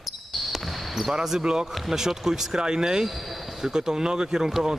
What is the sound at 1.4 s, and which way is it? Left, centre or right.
Speech, right.